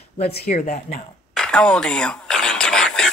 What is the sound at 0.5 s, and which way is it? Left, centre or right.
Speech, left.